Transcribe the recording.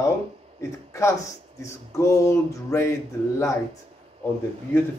It casts this gold red light on the beautiful.